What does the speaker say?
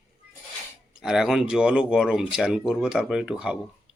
আর এখন জলও গরম, চান করবো, তারপর একটু খাবো।